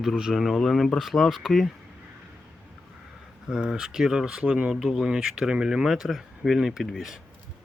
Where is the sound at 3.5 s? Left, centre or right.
Centre.